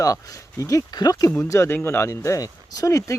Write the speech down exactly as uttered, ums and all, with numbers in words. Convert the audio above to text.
이게 그렇게 문제가 된 건 아닌데 순이 뜨.